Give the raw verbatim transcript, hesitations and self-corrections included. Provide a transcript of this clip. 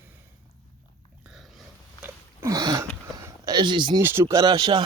Eży zniszczył karasia.